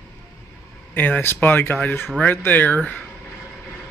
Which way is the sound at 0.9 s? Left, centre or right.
Left.